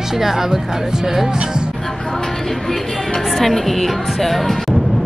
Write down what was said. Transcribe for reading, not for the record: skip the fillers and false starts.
She got avocado toast. It's time to eat, so.